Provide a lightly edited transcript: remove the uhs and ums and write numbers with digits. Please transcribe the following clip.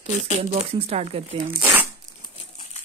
तो इसकी unboxing start करते हैं।